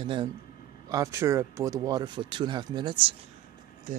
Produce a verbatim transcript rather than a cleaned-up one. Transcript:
And then after I boil the water for two and a half minutes, then.